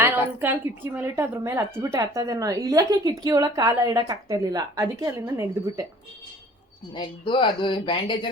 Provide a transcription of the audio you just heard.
ನಾನು ಒಂದ್ ಕಾಲ್ ಕಿಟಕಿ ಮೇಲೆ ಇಟ್ಟು ಅದ್ರ ಮೇಲೆ ಹತ್ಬಿಟ್ಟೆ. ಹತ್ತದೇನೋ ಇಳಿಯಕ್ಕೆ ಕಿಟಕಿ ಒಳಗೆ ಕಾಲ ಇಡಕ್ ಆಗ್ತಾ ಇರ್ಲಿಲ್ಲ. ಅದಕ್ಕೆ ಅಲ್ಲಿಂದ ನೆಗ್ದು ಬಿಟ್ಟೆ. ನೆಗ್ದು ಅದು ಬ್ಯಾಂಡೇಜ್.